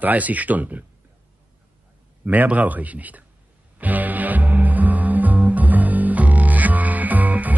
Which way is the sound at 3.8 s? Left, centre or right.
Right.